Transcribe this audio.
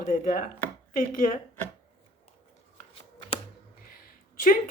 Dedi. Peki. Çünkü